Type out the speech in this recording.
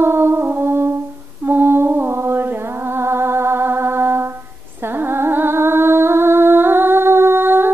Mora. Sa.